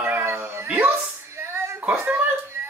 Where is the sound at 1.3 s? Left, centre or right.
Right.